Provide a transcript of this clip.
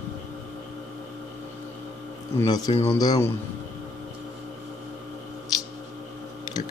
Nothing on that one.